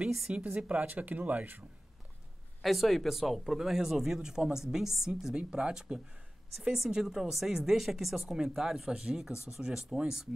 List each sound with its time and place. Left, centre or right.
0.3 s speech: right
2.6 s speech: centre